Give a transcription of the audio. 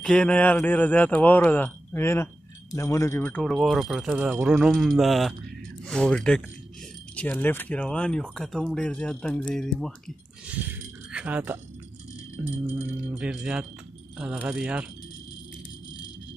کښېنه یار، ډېره زیاته واوره ده، وینه لمنو کې مې ټوله واوره پرته ده، غرونه هم د واورې ډک دي. چې لیفټ کې روان یو، ښکته هم ډېر زیات تنګ ځای دی، مخکې شاته ډېر زیات دغه دی یار.